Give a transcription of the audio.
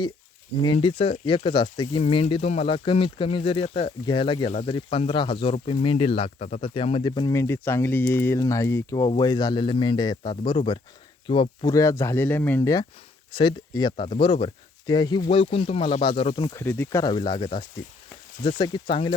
मेंढीचं एकच असतं की मेंढी तुम्हाला कमीत कमी जरी आता घ्यायला गेला तरी 15,000 रुपये मेंढीला लागतात. आता त्यामध्ये पण मेंढी चांगली येईल नाही किंवा वय झालेल्या मेंढ्या येतात, बरोबर, किंवा पुऱ्या झालेल्या मेंढ्या सहित येतात, बरोबर. त्याही वळखून तुम्हाला बाजारातून खरेदी करावी लागत असते. जसं की चांगल्या.